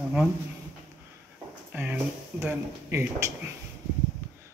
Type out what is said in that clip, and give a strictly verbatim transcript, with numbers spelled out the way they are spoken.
Seven and then eight.